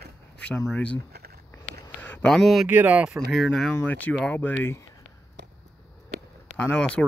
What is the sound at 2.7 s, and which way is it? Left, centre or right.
Speech, right.